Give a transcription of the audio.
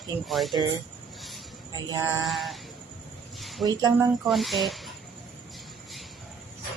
Aking order. Kaya, wait lang ng konti.